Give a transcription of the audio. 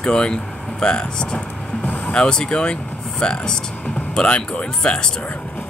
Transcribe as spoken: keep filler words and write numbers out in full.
Going fast. How is he going? Fast. But I'm going faster.